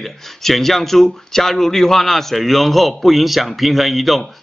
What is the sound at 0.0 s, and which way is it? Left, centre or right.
Speech, centre.